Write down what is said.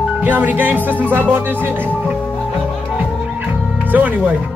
You know how many game systems I bought this year? So anyway.